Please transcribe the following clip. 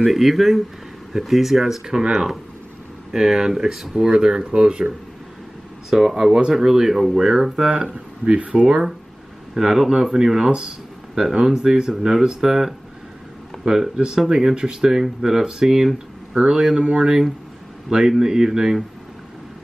In the evening that these guys come out and explore their enclosure. So I wasn't really aware of that before, and I don't know if anyone else that owns these have noticed that, but just something interesting that I've seen early in the morning, late in the evening.